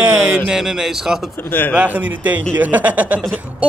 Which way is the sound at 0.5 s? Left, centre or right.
Centre.